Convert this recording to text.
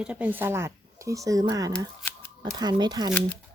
จะเป็นสลัดที่ซื้อมานะ เราทานไม่ทัน